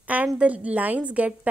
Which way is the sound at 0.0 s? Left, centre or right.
Right.